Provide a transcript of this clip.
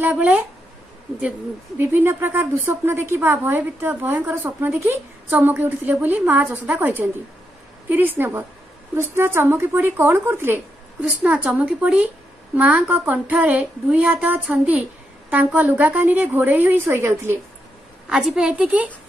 ବେଳେ ବିଭିନ୍ନ ପ୍ରକାର ଦୁଃସ୍ୱପ୍ନ ଦେଖି ବା ଭୟଭୀତ ଭୟଙ୍କର ସ୍ୱପ୍ନ ଦେଖି ଚମକି ଉଠୁଥିଲେ ବୋଲି ମା ଯଶୋଦା କହିଛନ୍ତି। 30 ନମ୍ବର, କୃଷ୍ଣ ଚମକି ପଡି କଣ କରୁଥିଲେ? କୃଷ୍ଣ ଚମକି ପଡି ମାଙ୍କ କଣ୍ଠରେ ଦୁଇ ହାତ ଛନ୍ଦି ତାଙ୍କ ଲୁଗାକାନିରେ ଘୋଡେଇ ହୋଇ ଶୋଇଯାଉଥିଲେ। ଆଜି ପାଇଁ ଏତିକି।